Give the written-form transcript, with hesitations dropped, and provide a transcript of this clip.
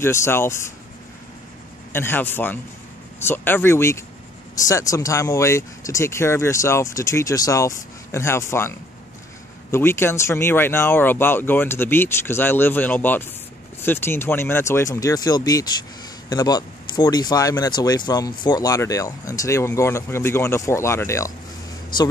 Yourself and have fun. So every week, set some time away to take care of yourself, to treat yourself, and have fun. The weekends for me right now are about going to the beach, because I live about 15-20 minutes away from Deerfield Beach and about 45 minutes away from Fort Lauderdale. And today we're going to be going to Fort Lauderdale. So